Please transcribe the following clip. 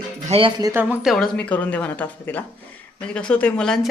घाई असली तर मग तेवढंच मी करून दे म्हणत असते तिला. म्हणजे कसं होतं मुलांच्या.